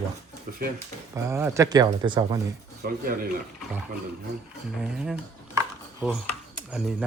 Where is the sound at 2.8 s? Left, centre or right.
Right.